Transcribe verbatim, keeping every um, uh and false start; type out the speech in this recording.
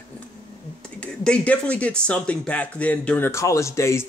They definitely did something back then during their college days.